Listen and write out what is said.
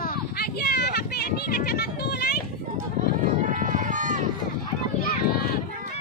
Agiah HP ni kacamato lai.